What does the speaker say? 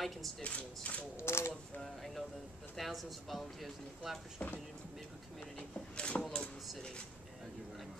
Constituents, to all of, I know the thousands of volunteers in the Flatbush community, Midwood community, and all over the city. Thank you very much.